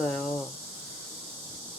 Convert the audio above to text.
어요.